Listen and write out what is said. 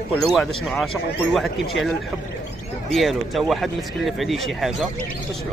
كل واحد شنو عاشق، وكل واحد كيمشي على الحب ديالو، حتى واحد ما تكلف عليه شي حاجة باش.